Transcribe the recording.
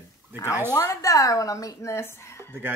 I don't want to die when I'm eating this. The guy.